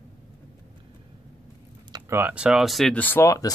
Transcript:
Right, so I've said the slot, the